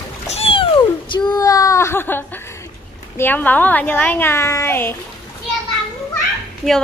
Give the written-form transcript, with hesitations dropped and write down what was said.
Chưa. Ném bóng vào bạn Nhật Anh này. Nhiều bóng quá. Nhiều.